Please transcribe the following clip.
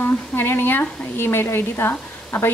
അങ്ങനെയാണെങ്കിൽ email ID താ. അപ്പോൾ.